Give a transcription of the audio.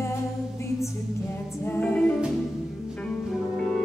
Be together.